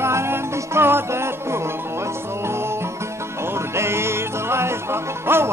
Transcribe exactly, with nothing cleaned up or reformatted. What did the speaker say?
And destroyed that poor boy's soul. Oh, today's the last. Oh.